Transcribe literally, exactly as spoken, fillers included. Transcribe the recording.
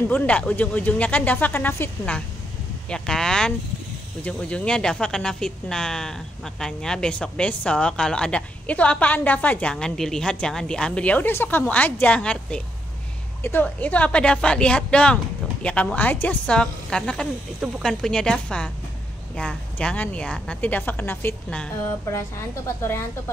Bunda, ujung-ujungnya kan Dava kena fitnah, ya kan? Ujung-ujungnya Dava kena fitnah. Makanya besok-besok kalau ada itu apaan Dava, jangan dilihat, jangan diambil. Ya udah sok kamu aja, ngerti? Itu itu apa Dava, lihat dong. Tuh, ya kamu aja sok, karena kan itu bukan punya Dava. Ya, jangan ya, nanti Dava kena fitnah. Eh, perasaan tuh patorean tuh.